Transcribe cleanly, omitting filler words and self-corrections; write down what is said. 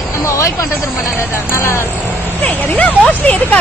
நம்ம அவாய்ட் பண்றது ரொம்ப நல்லதா நல்லா இருக்கும். மோஸ்ட்லி எதுக்காக?